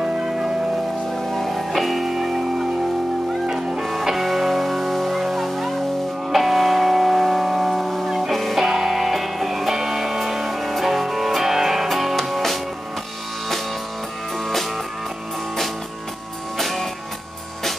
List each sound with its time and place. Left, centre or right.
0.0 s music: centre
1.1 s music: centre
3.8 s music: centre
8.3 s music: centre
8.5 s music: centre
16.5 s music: centre